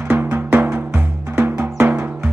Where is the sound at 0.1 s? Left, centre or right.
Right.